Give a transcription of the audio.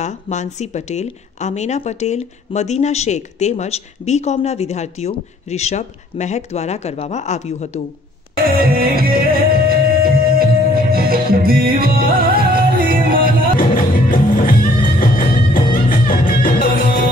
માનસી Patel, આમેના Patel, Medina Sheikh તેમજ બીકોમના વિદ્યાર્થીઓ રિષભ, મહેક દ્વારા કરવામાં આવ્યું હતું.